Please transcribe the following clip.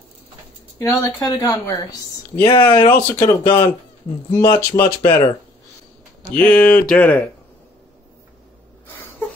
You know, that could have gone worse. Yeah, it also could have gone much, much better. Okay. You did it.